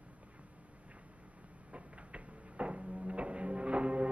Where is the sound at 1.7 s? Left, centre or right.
Right.